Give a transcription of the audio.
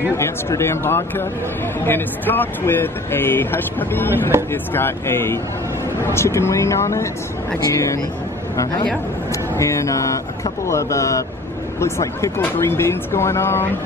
New Amsterdam vodka, and it's topped with a Hushpuppy. It's got a chicken wing on it. A chicken wing. And a couple of looks like pickled green beans going on.